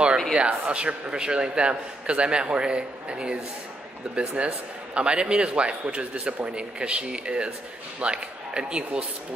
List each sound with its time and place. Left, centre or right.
0.3 s a man's voice: right